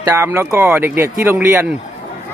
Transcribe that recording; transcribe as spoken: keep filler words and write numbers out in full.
จามแล้วก็เด็กๆที่โรงเรียน